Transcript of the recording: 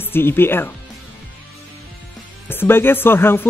Di EPL. Sebagai seorang